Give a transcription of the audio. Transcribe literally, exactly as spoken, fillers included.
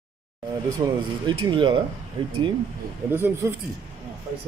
Uh, this one is eighteen riyal, huh? eighteen. And this one fifty.